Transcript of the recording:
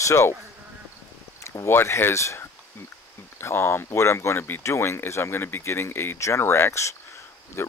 So what I'm going to be doing is I'm going to be getting a Generac that